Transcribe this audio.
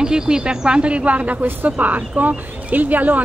Anche qui, per quanto riguarda questo parco, il vialone